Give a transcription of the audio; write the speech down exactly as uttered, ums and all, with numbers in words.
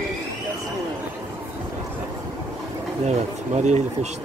Evet, Mariahilfer.